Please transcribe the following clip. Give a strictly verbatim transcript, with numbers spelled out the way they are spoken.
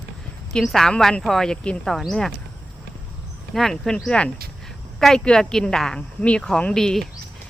กินสามวันพออย่ากินต่อเนื่อง นั่นเพื่อนๆ ใกล้เกลือกินด่างมีของดี